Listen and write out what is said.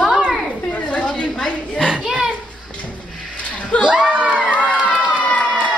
Hard. Again.